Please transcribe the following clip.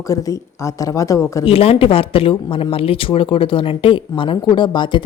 ఒకరిది, ఆ తర్వాత ఒకరిది. ఇలాంటి వార్తలు మనం మళ్ళీ చూడకూడదు అని అంటే మనం కూడా బాధ్యత.